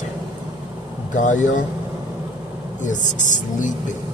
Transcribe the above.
Gaia is sleeping.